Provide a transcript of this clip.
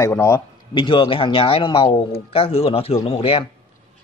Của nó bình thường cái hàng nhái nó màu các thứ của nó thường nó màu đen.